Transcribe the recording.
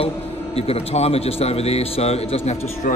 You've got a timer just over there, so it doesn't have to stroke.